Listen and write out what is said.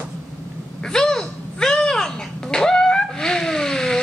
V, van.